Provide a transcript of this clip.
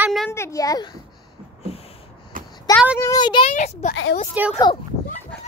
Random video. That wasn't really dangerous, but it was still cool.